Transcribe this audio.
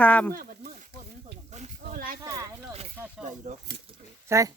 าม เมื่อบัดมืดฝน ฝน ฝน โอ้ หลายเติบ ได้อยู่ดอก ใช่